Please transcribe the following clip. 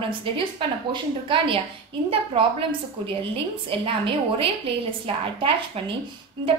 reduce பண்ண portion இருக்கா இல்லையா, இந்த ப்ராப்ளம்ஸுக்குரிய லிங்க்ஸ் எல்லாமே ஒரே பிளேலிஸ்ட்டில் அட்டாச் பண்ணி இந்த